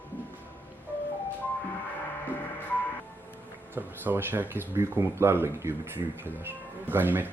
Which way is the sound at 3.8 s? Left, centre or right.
Right.